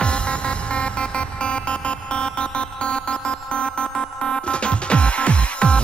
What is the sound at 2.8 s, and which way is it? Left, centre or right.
Music, left.